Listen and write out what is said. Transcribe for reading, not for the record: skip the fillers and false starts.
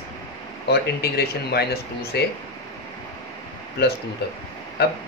और इंटीग्रेशन -2 से +2 तक। अब।